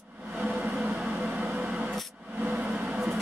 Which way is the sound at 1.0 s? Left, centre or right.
Right.